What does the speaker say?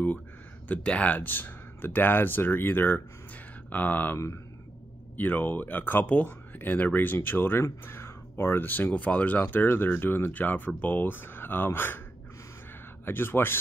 The dads that are either, you know, a couple and they're raising children, or the single fathers out there that are doing the job for both. I just watched